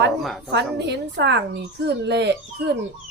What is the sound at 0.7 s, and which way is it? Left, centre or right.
Speech, right.